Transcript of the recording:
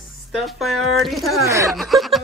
Stuff I already had.